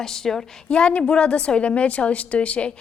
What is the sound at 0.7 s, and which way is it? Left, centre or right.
A woman's voice, left.